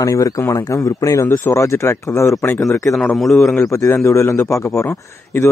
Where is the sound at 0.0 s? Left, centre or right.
Left.